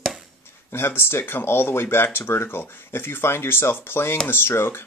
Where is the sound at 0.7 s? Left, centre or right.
Left.